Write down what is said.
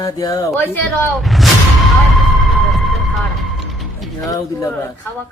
দেও। ওইসে রও। দেও দিলা বাস। খাওয়া।